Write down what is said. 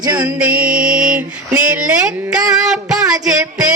నీ లెక్క చెప్పే.